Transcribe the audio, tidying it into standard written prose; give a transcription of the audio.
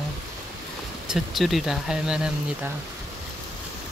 젖줄이라 할만합니다.